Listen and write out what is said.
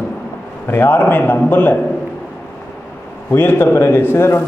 வேற யாருமே நம்பல. உயிர்த்த பிறகு சிதறொண்ட.